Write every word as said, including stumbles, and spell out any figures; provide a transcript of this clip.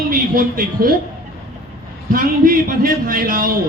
มีคนติดคุก ทั้งที่ประเทศไทยเรา